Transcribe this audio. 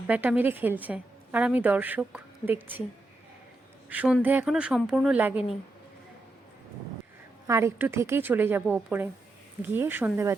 বেটা মিলে খেলছে, আর আমি দর্শক দেখছি। সন্ধে এখনও সম্পূর্ণ লাগেনি, আর একটু থেকেই চলে যাব ওপরে, গিয়ে সন্ধেবাতি।